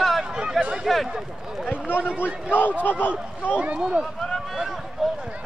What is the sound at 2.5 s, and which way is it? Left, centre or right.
Speech, left.